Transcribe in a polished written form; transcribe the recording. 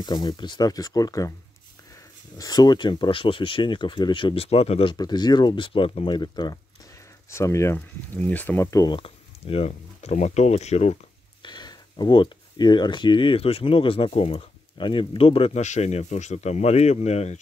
И представьте, сколько сотен прошло священников, я лечил бесплатно, даже протезировал бесплатно мои доктора. Сам я не стоматолог, я травматолог, хирург. Вот, и архиереев, то есть много знакомых. Они добрые отношения, потому что там молебные.